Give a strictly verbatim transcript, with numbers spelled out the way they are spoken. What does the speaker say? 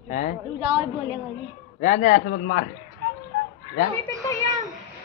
हैं? रुक जाओ, बोलेगा ये। रहने दे, ऐसे मत मार। रहने। भैया।